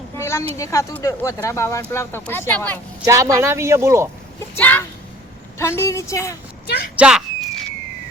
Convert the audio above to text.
પેલા નહીં દેખાતું વધરા બાવા પેલા તપસ્યા વાળા. ચા બનાવી છે, બોલો. ઠંડી ની ચા. ચા.